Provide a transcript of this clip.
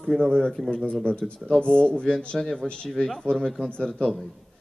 Queenowy, jaki można zobaczyć teraz. To było uwieńczenie właściwej formy koncertowej.